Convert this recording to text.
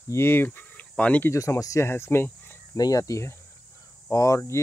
ये पानी की जो समस्या है इसमें नहीं आती है। और ये।